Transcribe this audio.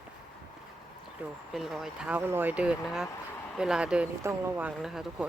ดูเป็นรอยเท้ารอยเดินนะคะ เวลาเดินนี่ต้องระวังนะคะทุกคน